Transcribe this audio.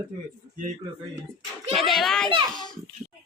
हे देवांश.